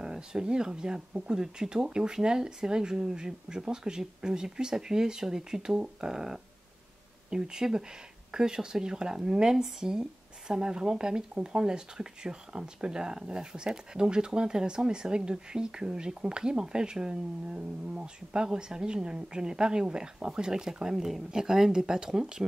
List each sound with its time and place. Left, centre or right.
0.0 s speech: centre